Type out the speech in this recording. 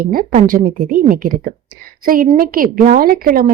பஞ்சமி தேதி இன்னைக்கு இருக்கு. ஸோ இன்னைக்கு வியாழக்கிழமை.